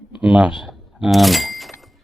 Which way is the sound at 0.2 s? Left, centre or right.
Centre.